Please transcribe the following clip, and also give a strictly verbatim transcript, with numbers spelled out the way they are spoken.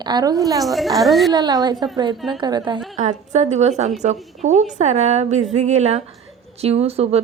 आरोही लाव आरोहीला लावायचा प्रयत्न करत आहे. आजचा दिवस आमचा खूप सारा बिझी गेला. चिऊसोबत.